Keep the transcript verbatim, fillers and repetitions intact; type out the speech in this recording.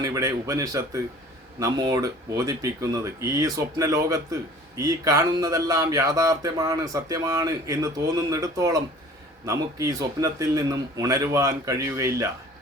ഇവിടെ ഉപനിഷത്ത് നമ്മോട് ബോധിപ്പിക്കുന്നത്. ഈ സ്വപ്നലോകത്ത് ഈ കാണുന്നതെല്ലാം യാഥാർത്ഥ്യമാണ്, സത്യമാണ് എന്ന് തോന്നുന്നിടത്തോളം നമുക്ക് ഈ സ്വപ്നത്തിൽ നിന്നും ഉണരുവാൻ കഴിയുകയില്ല.